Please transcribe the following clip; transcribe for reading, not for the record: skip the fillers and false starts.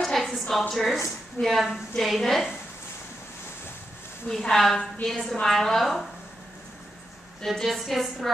Types of sculptures. We have David. We have Venus de Milo, the discus.